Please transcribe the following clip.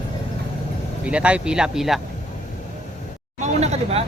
Pila tayo, pila, pila. Mauna ka, di ba?